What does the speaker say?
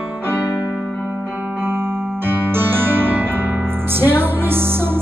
Tell me something.